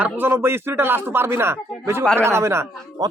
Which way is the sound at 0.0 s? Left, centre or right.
Right.